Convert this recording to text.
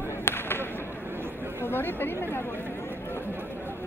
Θοδωρή, περίμενε.